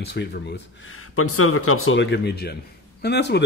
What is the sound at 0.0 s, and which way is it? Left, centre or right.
Speech, left.